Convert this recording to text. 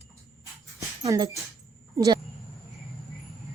அந்த.